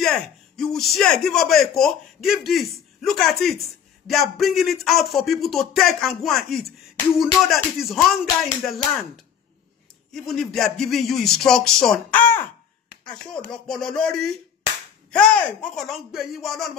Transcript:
Share. You will share. Give Ọba Èkó. Give this. Look at it. They are bringing it out for people to take and go and eat. You will know that it is hunger in the land. Even if they are giving you instruction. Ah! Aṣọ òlọpọlọ lórí. Hey! Wọ́n kàn lọ ń gbé yín wá Ọlọ́run.